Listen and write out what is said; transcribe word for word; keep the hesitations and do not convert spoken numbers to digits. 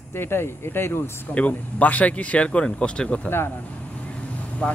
তো এটাই এটাই রুলস। এবং বাসায় কি শেয়ার করেন কষ্টের কথা? না না না।